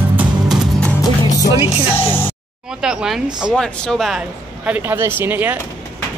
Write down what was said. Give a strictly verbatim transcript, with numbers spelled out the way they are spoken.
Let me connect it. You want that lens? I want it so bad. Have, have they seen it yet?